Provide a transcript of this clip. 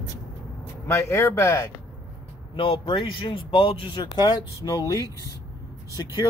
My airbag, no abrasions, bulges, or cuts, no leaks. Secure.